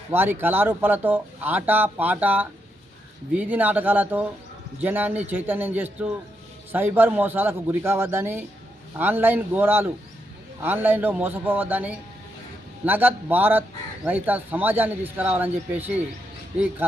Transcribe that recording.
వారి కళారూపాలతో ఆట పాట వీధి నాటకాలతో జనాన్ని చైతన్యం చేస్తూ సైబర్ మోసాలకు గురి కావద్దని, ఆన్లైన్ ఘోరాలు ఆన్లైన్లో మోసపోవద్దని, నగద్ భారత్ రహిత సమాజాన్ని తీసుకురావాలని చెప్పేసి ఈ.